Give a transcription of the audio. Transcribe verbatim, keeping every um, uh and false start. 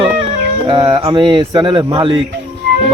আহ, আমি চ্যানেলের মালিক।